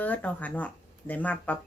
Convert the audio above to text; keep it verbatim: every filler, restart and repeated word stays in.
ดเนาะค่ะเนาะได้มาปรับ